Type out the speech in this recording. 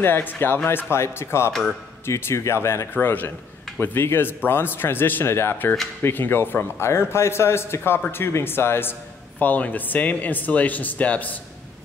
Connect galvanized pipe to copper due to galvanic corrosion. With Vega's bronze transition adapter, we can go from iron pipe size to copper tubing size following the same installation steps.